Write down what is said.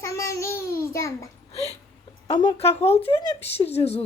Tamam, ne yiyeceğim ben? Ama kahvaltıya ne pişireceğiz o